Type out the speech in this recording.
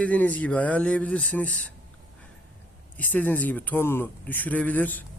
İstediğiniz gibi ayarlayabilirsiniz. İstediğiniz gibi tonunu düşürebilir.